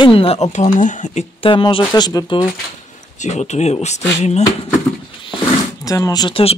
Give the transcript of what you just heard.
Inne opony i te może też by były. Cicho, tu je ustawimy. Te może też.